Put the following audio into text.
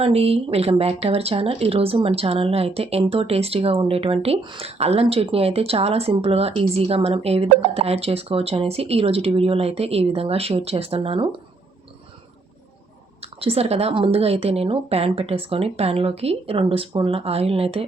అండి, welcome back to our channel. ఈరోజు మన ఛానల్లో అయితే ఎంతో టేస్టీగా ఉండేటువంటి అల్లం చట్నీ అయితే చాలా సింపుల్గా ఈజీగా మనం ఏ విధంగా తయారు చేసుకోవచ్చు అనేసి ఈరోజు వీడియోలో అయితే ఈ విధంగా షేర్ చేస్తున్నాను. చూసారు కదా, ముందుగా అయితే నేను ప్యాన్ పెట్టేసుకొని ప్యాన్లోకి 2 స్పూన్ల ఆయిల్ని అయితే